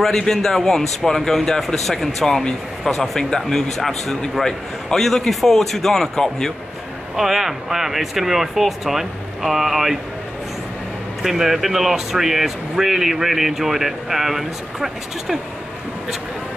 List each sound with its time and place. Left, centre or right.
0.0 s speech: centre
7.2 s speech: centre
11.2 s speech: centre